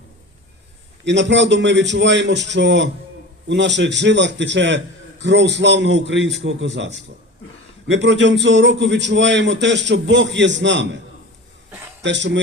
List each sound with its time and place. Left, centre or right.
1.0 s a man's voice: right
12.0 s a man's voice: right